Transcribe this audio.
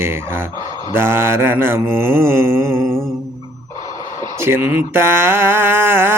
దారణము చింతా.